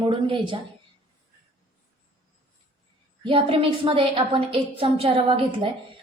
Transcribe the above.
मोडून घ्यायच्या. ह्या प्रीमिक्समध्ये आपण 1 चमचा रवा घेतलाय.